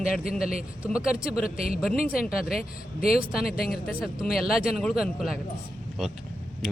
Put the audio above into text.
ಒಂದೆರಡು ದಿನದಲ್ಲಿ ತುಂಬ ಖರ್ಚು ಬರುತ್ತೆ. ಇಲ್ಲಿ ಬರ್ನಿಂಗ್ ಸೆಂಟರ್ ಆದರೆ ದೇವಸ್ಥಾನ ಇದ್ದಂಗೆ ಇರುತ್ತೆ ಸರ್. ತುಂಬ ಎಲ್ಲ ಜನಗಳಿಗೂ ಅನುಕೂಲ ಆಗುತ್ತೆ ಸರ್. ಓಕೆ.